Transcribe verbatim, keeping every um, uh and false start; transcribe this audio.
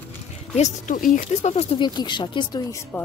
Jest tu ich, to jest po prostu wielki krzak, jest tu ich sporo.